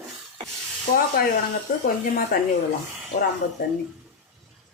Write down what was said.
கோவக்காய் வணங்கிறதுக்கு கொஞ்சமாக தண்ணி விடலாம், ஒரு 50 தண்ணி.